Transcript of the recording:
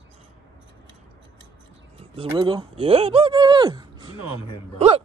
This wiggle? Yeah, look, look, look. You know I'm him, bro. Look.